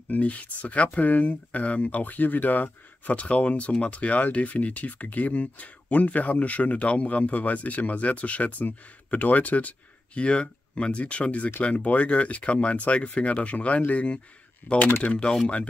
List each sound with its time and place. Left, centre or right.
0.1 s speech: left
14.8 s speech: left
15.0 s speech: left